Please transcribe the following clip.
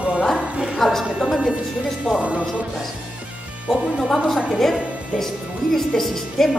Controlar a los que toman decisiones por nosotras? ¿Cómo no vamos a querer destruir este sistema?